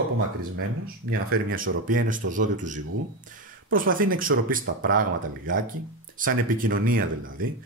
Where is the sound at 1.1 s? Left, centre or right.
Right.